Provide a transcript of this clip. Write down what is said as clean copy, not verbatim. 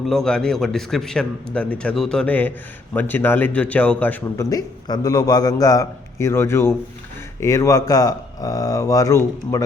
కానీ ఒక డిస్క్రిప్షన్ దాన్ని చదువుతూనే మంచి నాలెడ్జ్ వచ్చే అవకాశం ఉంటుంది. అందులో భాగంగా ఈరోజు ఏర్వాక వారు మన.